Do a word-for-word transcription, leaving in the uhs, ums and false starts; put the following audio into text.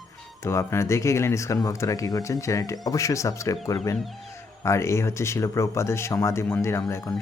তো আপনারা দেখে গেলেন ইস্কন ভক্তরা কী করছেন। চ্যানেলটি অবশ্যই সাবস্ক্রাইব করবেন। আর এই হচ্ছে শ্রীল প্রভুপাদের সমাধি মন্দির। আমরা এখন।